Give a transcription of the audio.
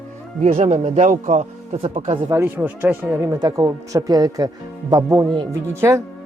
Bierzemy mydełko, to co pokazywaliśmy już wcześniej, robimy taką przepierkę babuni, widzicie?